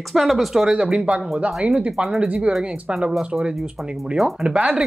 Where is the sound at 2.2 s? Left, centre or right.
Right.